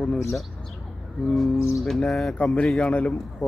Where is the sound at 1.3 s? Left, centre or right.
Centre.